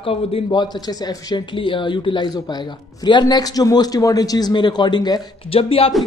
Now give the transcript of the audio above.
आपका वो दिन बहुत अच्छे से एफिशिएंटली यूटिलाइज हो पाएगा। फिर यार नेक्स्ट जो मोस्ट इंपॉर्टेंट चीज़ मेरे अकॉर्डिंग है कि जब भी आपकी